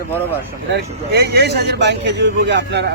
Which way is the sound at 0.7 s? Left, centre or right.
Right.